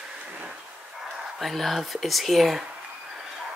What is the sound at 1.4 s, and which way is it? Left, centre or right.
Speech, centre.